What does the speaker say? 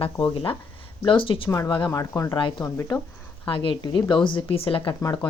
ಹೋಗಿಲ್ಲ. Blouse stitch ಮಾಡುವಾಗ ಮಾಡ್ಕೊಂಡ್ರಾಯ್ತು ಅಂದ್ಬಿಟ್ಟು ಹಾಗೆ ಇಟ್ಟಿದ್ವಿ. ಬ್ಲೌಸ್ ಪೀಸೆಲ್ಲ ಕಟ್ ಮಾಡ್ಕೊಂಡು.